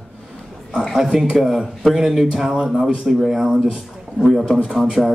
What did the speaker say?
I think bringing in new talent, and obviously Ray Allen just re-upped on his contract.